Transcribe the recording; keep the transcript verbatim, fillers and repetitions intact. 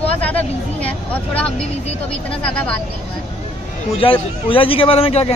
बहुत ज़्यादा बिजी है और थोड़ा हम भी बिजी, तो अभी इतना ज़्यादा बात नहीं हुआ है। पूजा पूजा जी के बारे में क्या कहना?